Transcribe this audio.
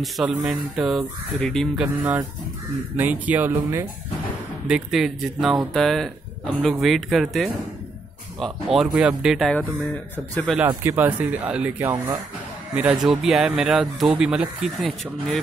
Instalment redeem करना नहीं किया उन लोग ने। देखते जितना होता है हम लोग वेट करते, और कोई अपडेट आएगा तो मैं सबसे पहले आपके पास ही लेके आऊँगा। मेरा जो भी आया, मेरा दो भी मतलब कितने मेरे।